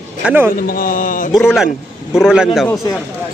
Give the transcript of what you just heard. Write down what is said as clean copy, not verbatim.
Ano? Ng mga Burulan. Burulan daw. Sir.